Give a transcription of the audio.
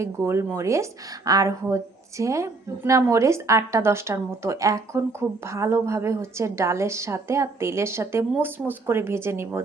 গোলমরিচ আর হচ্ছে শুকনা মরিচ 8টা 10টার মতো। এখন খুব ভালোভাবে হচ্ছে ডালের সাথে আর তেলের সাথে মুসমুস করে ভেজে নিব।